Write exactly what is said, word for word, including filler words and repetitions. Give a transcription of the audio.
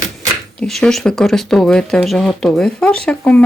Якщо ж використовуєте вже готовий фарш, як у